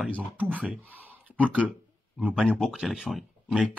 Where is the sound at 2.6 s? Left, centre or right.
Centre.